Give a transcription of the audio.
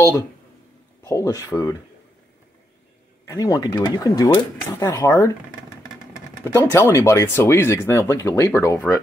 Polish food. Anyone can do it. You can do it. It's not that hard. But don't tell anybody it's so easy, because then they'll think you labored over it.